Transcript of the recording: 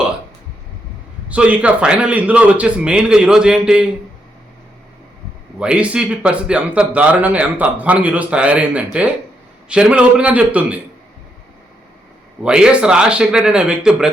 So ఇక finally ఇందులో వచ్చేసి మెయిన్గా ఈరోజు ఏంటి, వైసీపీ పరిస్థితి ఎంత దారుణంగా ఎంత అధ్వానంగా ఈరోజు తయారైందంటే, షర్మిల ఓపెన్గా చెప్తుంది, వైఎస్ రాజశేఖర రెడ్డి అనే వ్యక్తి.